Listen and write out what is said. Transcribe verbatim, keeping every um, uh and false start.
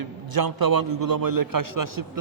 Cam tavan uygulamayla karşılaştıktan